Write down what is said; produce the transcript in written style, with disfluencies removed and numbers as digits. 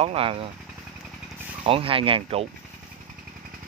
Là khoảng 2.000 trụ.